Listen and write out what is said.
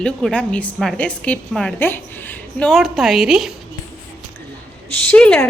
ಕೂಡ ಮಿಸ್ ಮಾಡದೆ, ಸ್ಕಿಪ್ ಮಾಡದೆ ನೋಡ್ತಾ ಇರಿ. ಶೀಲಾ.